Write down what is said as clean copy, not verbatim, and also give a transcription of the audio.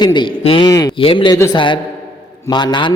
ఏం లేదు సార్, మా నాన్న.